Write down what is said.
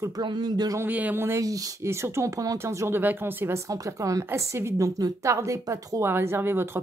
Que le planning de janvier, à mon avis, et surtout en prenant 15 jours de vacances, il va se remplir quand même assez vite. Donc ne tardez pas trop à réserver votre